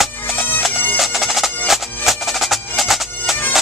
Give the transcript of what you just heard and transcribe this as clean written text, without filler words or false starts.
(no speech)